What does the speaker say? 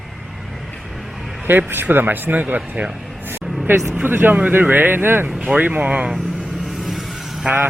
KFC보다 맛있는 것 같아요. 패스트푸드점들 외에는 거의 뭐 다.